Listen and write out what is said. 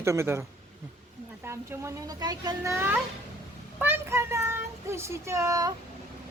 तुम्ही तर. आता आमच्या म्हणून काय करणार? पान खाणार तुळशीचं.